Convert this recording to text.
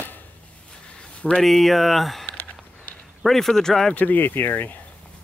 Ready for the drive to the apiary.